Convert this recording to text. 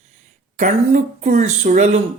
கண்ணுக்குள் சுழலும்.